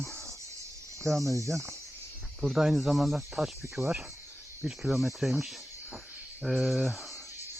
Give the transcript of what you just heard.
Devam edeceğim. Burada aynı zamanda Taşbükü var. 1 kilometreymiş.